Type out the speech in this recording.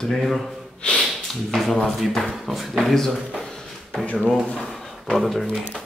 Treino e viva la vida. Então fideliza, vídeo novo, bora dormir.